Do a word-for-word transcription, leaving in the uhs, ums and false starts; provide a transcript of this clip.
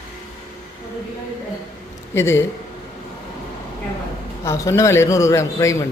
ஒரு கிலோ இல்லை. இது ஆ சொன்ன மேலே இருநூறு கிராம் குறையும்.